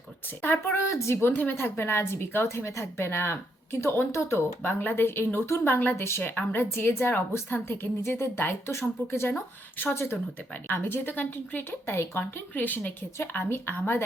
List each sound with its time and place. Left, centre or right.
0.4 s a woman's voice: left
0.8 s a woman's voice: left
10.5 s a woman's voice: left
12.1 s a woman's voice: left
12.5 s a woman's voice: left